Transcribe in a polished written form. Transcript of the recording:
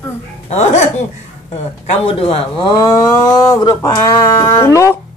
Oh. Kamu duwa. Oh, grup ha. Ulo.